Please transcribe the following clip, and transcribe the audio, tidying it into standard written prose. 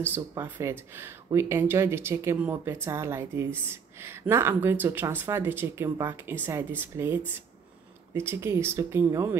So perfect. We enjoy the chicken more better like this. Now I'm going to transfer the chicken back inside this plate. The chicken is looking yummy.